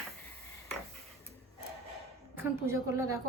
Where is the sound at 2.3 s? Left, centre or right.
Centre.